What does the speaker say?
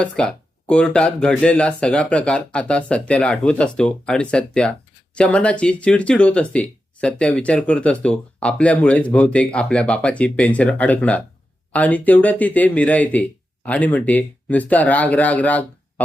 नमस्कार. कोर्टात घडलेला सगळा प्रकार आता सत्याला आठवत असतो आणि सत्याच्या मनाची चिडचिड होत असते. सत्या विचार करत असतो, आपल्यामुळेच बहुतेक आपल्या बापाची पेन्शन अडकणार. आणि तेवढ्यात तिथे मीरा येते आणि म्हणते, नुसता राग राग राग.